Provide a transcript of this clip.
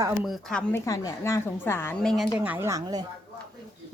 เอามือค้ำไว้ค่ะเนี่ยน่าสงสารไม่งั้นจะหงายหลังเลย